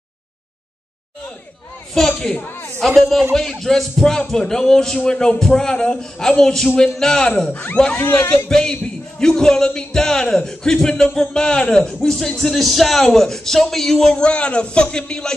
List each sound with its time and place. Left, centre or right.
2.0 s speech: centre
2.4 s a sound: left
2.9 s a man's voice: centre
7.4 s speech: left
8.5 s speech: centre